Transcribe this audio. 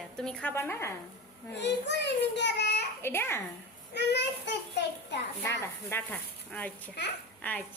তুমি খাবা না? এটা দাদা ডাটা। আচ্ছা আচ্ছা।